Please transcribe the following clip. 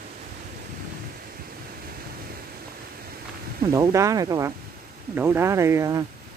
Đổ đá này các bạn, đổ đá đây.